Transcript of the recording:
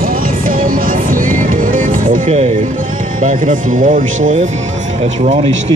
Okay, backing up to the large sled, that's Ronnie Steele.